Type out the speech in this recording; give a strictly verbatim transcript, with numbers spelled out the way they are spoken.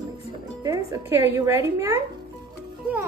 Mix it like this. Okay, are you ready, man? Yeah.